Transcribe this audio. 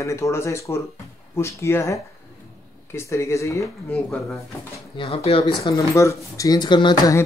मैंने थोड़ा सा इसको पुश किया है, किस तरीके से ये मूव कर रहा है। यहाँ पे आप इसका नंबर चेंज करना चाहें।